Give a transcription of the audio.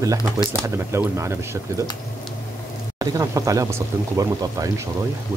اللحمة كويس لحد ما تلون معانا بالشكل ده. بعد كده هنحط عليها بصلتين كبار متقطعين شرايح.